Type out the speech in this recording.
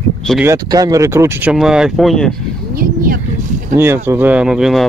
Что, говорят, камеры круче, чем на айфоне? Нету. Нету, да, на 12.